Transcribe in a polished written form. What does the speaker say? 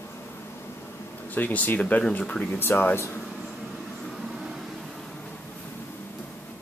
So you can see the bedrooms are pretty good size.